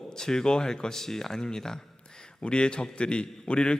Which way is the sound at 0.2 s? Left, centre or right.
Centre.